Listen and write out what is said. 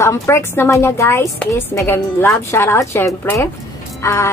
Ang perks naman niya guys is mega love shoutout syempre.